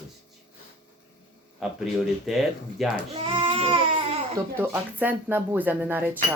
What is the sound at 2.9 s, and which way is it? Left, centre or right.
Speech, right.